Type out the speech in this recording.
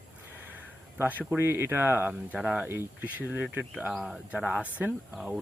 তো আশা করি এটা যারা এই কৃষি রিলেটেড যারা আছেন।